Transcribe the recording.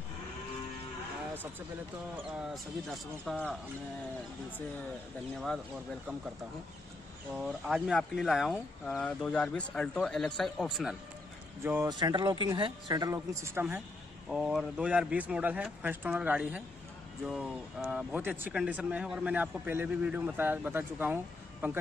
सबसे पहले तो सभी दर्शकों का मैं दिल से धन्यवाद और welcome करता हूं। और आज मैं आपके लिए लाया हूं 2020 अल्टो LXI optional, जो सेंटर लॉकिंग है, centre locking system है और 2020 मॉडल है, फर्स्ट ओनर गाड़ी है, जो बहुत ही अच्छी कंडीशन में है। और मैंने आपको पहले भी वीडियो में बता चुका हूँ, पंकज।